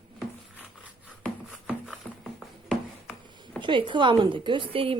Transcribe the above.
Şöyle kıvamını da göstereyim.